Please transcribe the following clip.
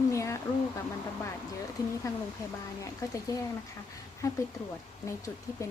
เนี้ยโรคอะมันระบาดเยอะทีนี้ทางโรงพยาบาลเนี่ยก็จะแยกนะคะ ให้ไปตรวจในจุดที่เป็น